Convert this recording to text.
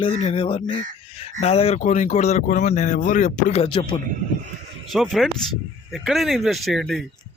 లేదు. నేను ఎవరిని నా దగ్గర కొను, ఇంకోటి దగ్గర కొనమని నేను ఎవరు ఎప్పుడు చెప్పను. సో ఫ్రెండ్స్, ఎక్కడైనా ఇన్వెస్ట్ చేయండి.